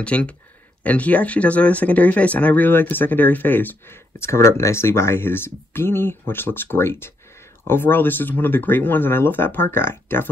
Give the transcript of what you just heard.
And he actually does have a secondary face, and I really like the secondary face. It's covered up nicely by his beanie, which looks great. Overall, this is one of the great ones, and I love that Parkeye.